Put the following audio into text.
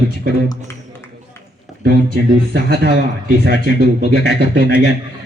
कडून. 2 चेंडू 6 धावा. तिसरा चेंडू, बघूया काय करतोय नयन.